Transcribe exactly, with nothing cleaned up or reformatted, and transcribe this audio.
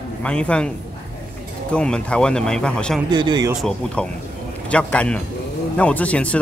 鳗鱼饭跟我们台湾的鳗鱼饭好像略略有所不同，比较干呢。那我之前吃。